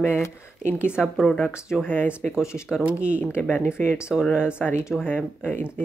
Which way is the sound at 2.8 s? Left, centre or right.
Right.